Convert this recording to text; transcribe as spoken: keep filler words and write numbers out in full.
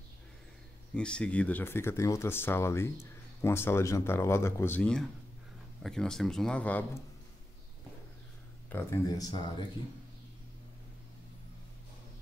Em seguida já fica, tem outra sala ali, com a sala de jantar ao lado da cozinha. Aqui nós temos um lavabo para atender essa área aqui.